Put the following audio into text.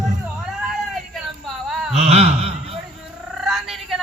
ഓലായിരിക്കണം ബാവാ. ആ. തിരുവടി സിറാന്നിരിക്കണം.